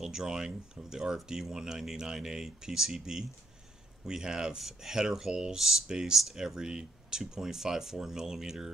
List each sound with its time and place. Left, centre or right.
0.0 s speech: centre